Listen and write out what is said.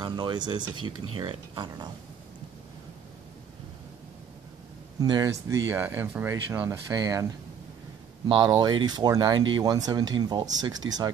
Noise is if you can hear it. I don't know. And there's the information on the fan. Model 8490, 117 volts, 60 cycles.